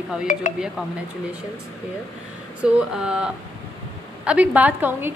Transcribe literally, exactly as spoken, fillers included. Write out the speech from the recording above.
दिखाओ या जो भी है, कॉन्ग्रेचुलेशंस here. सो अब एक बात कहूँगी।